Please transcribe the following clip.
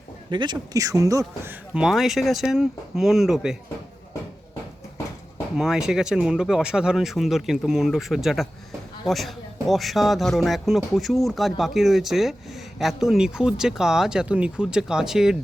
দেখেছো কি সুন্দর মা এসে গেছেন মণ্ডপে, মা এসে গেছেন মণ্ডপে। অসাধারণ সুন্দর কিন্তু মণ্ডপ সজ্জাটা অসাধারণ। এখনও প্রচুর কাজ বাকি রয়েছে। এত নিখুঁত যে কাজ, এত নিখুঁত যে কাচের।